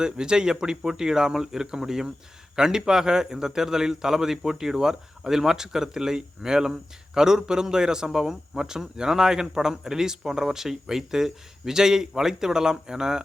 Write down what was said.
விஜய் எப்படி போட்டியிடாமல் இருக்க முடியும்? கண்டிப்பாக இந்த தேர்தலில் தளபதி போட்டியிடுவார், அதில் மாற்று கருத்தில்லை. மேலும் கரூர் பெருந்துயர சம்பவம் மற்றும் ஜனநாயகன் படம் ரிலீஸ் போன்றவற்றை வைத்து விஜயை வளைத்து விடலாம் என